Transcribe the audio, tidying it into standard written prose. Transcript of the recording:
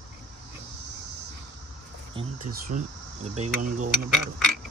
And this one, the big one, go on the bottom.